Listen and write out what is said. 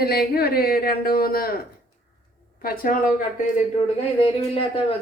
ഇതിലേക്ക് ഒരു 2-3 പച്ചമുളക് കട്ട് ചെയ്തിട്ട് കൊടുക്കുക. ഇത് എരിവില്ലാത്ത.